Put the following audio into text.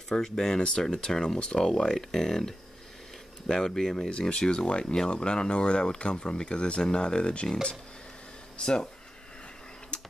First band is starting to turn almost all white, and that would be amazing if she was a white and yellow, but I don't know where that would come from because it's in neither of the genes. So,